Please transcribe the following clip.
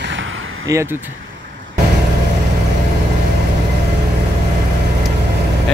Et à toutes.